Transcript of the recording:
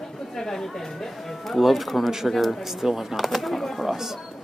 Loved Chrono Trigger, still have not played Chrono Cross.